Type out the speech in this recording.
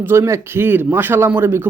জমে ক্ষীর। মাশাআল্লাহ মুরব্বি, খুব।